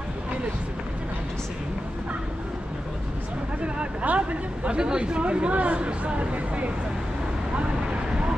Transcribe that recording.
Village. I'm just saying.